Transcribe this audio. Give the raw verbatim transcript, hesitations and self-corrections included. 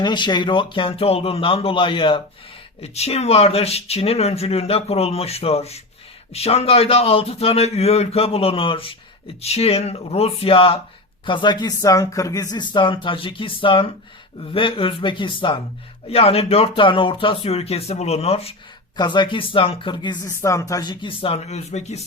Şehri, kenti olduğundan dolayı. Çin vardır. Çin'in öncülüğünde kurulmuştur. Şangay'da altı tane üye ülke bulunur. Çin, Rusya, Kazakistan, Kırgızistan, Tacikistan ve Özbekistan. Yani dört tane Orta Asya ülkesi bulunur. Kazakistan, Kırgızistan, Tacikistan, Özbekistan.